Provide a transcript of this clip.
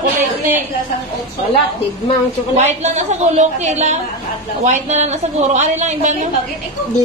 Chocolate ni. Wala, digma ang chocolate. White lang na sa gulo, okay lang. White na lang na sa guro. Ari lang iba na.